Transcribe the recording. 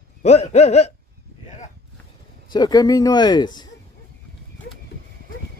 Seu caminho não é esse.